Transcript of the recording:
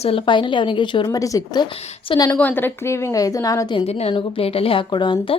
So finally ಅವನಿಗೆ ಚುರುಮರಿ ಸಿಕ್ತು. So ನನಗೂ ಒಂಥರ ಕ್ರೇವಿಂಗ್ ಆಯಿತು, ನಾನು ತಿಂತೀನಿ, ನನಗೂ ಪ್ಲೇಟಲ್ಲಿ ಹಾಕ್ಕೊಡು ಅಂತ.